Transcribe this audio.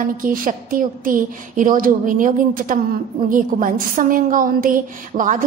శక్తియుక్తి ఈరోజు వినియోగించటం మీకు మంచి సమయంగా ఉంది. వాదులు.